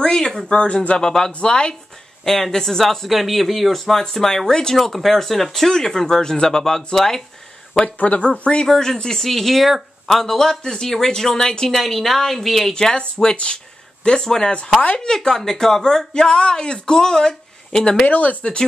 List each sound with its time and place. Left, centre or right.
0.2 s speech: centre
0.5 s speech: left
2.2 s a woman's voice: centre
4.7 s a woman's voice: centre
7.8 s speech: left
8.6 s speech: centre
11.7 s a woman's voice: centre
13.2 s speech: left
18.0 s speech: left
18.4 s speech: left